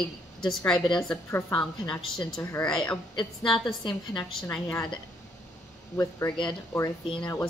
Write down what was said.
Describe it as a profound connection to her. It's not the same connection I had with Brigid or Athena. It